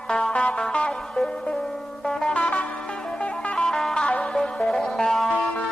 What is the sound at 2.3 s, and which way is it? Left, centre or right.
Music, left.